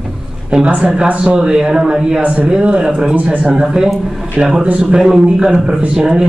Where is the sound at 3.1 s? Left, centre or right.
Right.